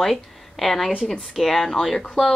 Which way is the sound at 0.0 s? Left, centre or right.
Centre.